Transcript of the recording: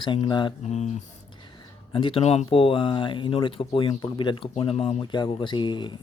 Sa inyong lahat. Nandito naman po, inulit ko po yung pagbilad ko po ng mga mutya ko kasi.